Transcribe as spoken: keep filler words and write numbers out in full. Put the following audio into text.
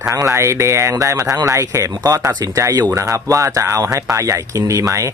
ทั้งไรแดงได้มาทั้งไรเข็มก็ตัดสินใจอยู่นะครับ ว่าจะเอาให้ปลาใหญ่กินดีไหม